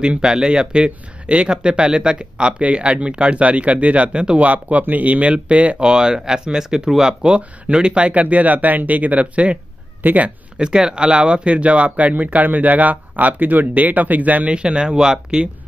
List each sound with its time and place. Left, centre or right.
0.2 s speech: centre
5.9 s speech: right
10.6 s speech: centre; by 14.5 s right
14.5 s speech: right